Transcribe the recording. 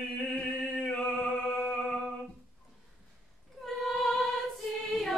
Gratia.